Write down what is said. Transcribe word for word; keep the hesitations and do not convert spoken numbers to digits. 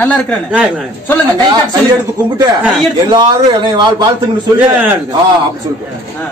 நல்லா இருக்கிறேன்னு சொல்லுங்க. கை கையெடுத்து கும்பிட்டு எல்லாரும் என்னை வாழ் வாழ்த்துங்கன்னு சொல்லி ஆ அப்படி சொல்லிட்டு.